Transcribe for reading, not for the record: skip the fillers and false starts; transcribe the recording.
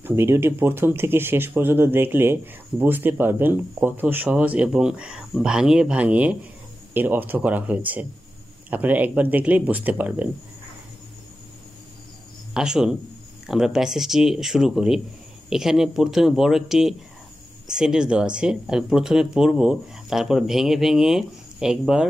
ভিডিওটি প্রথম থেকে শেষ পর্যন্ত দেখলে বুঝতে পারবেন কত সহজ এবং ভাঙিয়ে ভাঙিয়ে এর অর্থ করা হয়েছে। আপনারা একবার দেখলেই বুঝতে পারবেন। আসুন আমরা প্যাসেজটি শুরু করি। এখানে প্রথমে বড় একটি সেন্টেন্স দেওয়া আছে, আমি প্রথমে পড়ব, তারপর ভেঙে ভেঙে একবার।